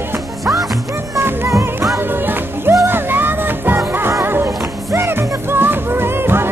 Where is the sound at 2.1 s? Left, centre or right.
Right.